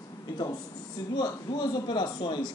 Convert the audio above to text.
Então, se duas operações.